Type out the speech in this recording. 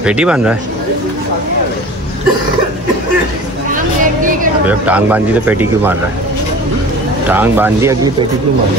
पेटी बांध रहा है। जब टांग बांधी तो पेटी क्यों मार रहा है? टांग बांध दी अगली पेटी क्यों मार रहा है?